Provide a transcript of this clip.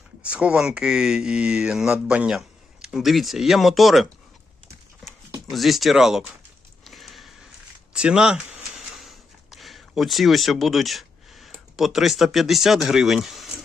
Схованки і надбання. Дивіться, є мотори зі стиралок. Ціна оці ось будуть по 350 гривень.